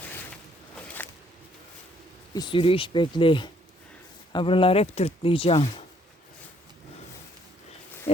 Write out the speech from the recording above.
Bir sürü iş bekliyor. Ha, buraları hep tırtlayacağım.